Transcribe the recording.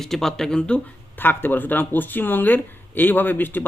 বৃষ্টিপাতটা কিন্তু থাকতে পারে। সুতরাং পশ্চিমবঙ্গের এইভাবে বৃষ্টিপাত।